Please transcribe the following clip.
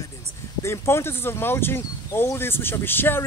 The importance of mulching, all this we shall be sharing.